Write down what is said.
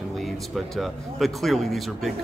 Leads, but clearly these are big.